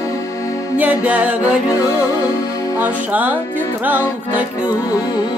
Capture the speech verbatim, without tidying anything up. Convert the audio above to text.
Nebegaliu aš atitraukt akių.